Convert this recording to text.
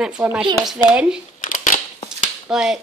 For my first vid, but.